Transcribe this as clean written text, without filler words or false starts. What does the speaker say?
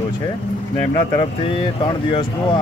છે ને એમના તરફથી 3 દિવસનું.